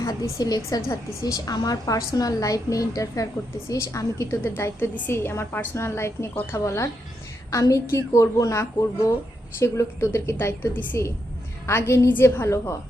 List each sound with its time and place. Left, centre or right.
0.0 s a woman's voice: left